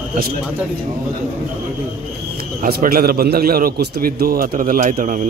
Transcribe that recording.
ಮಾತಾಡಿದ್ವಿ. ಹಾಸ್ಪಿಟ್ಲ್ ಹತ್ರ ಬಂದಾಗಲೇ ಅವರು ಕುಸ್ತು ಬಿದ್ದು ಆ ಥರದ್ದೆಲ್ಲ ಆಯ್ತಣ್ಣ.